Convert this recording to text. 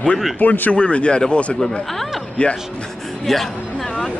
Really? Bunch of women, yeah, they've all said women. Oh. Yeah. Yeah. No,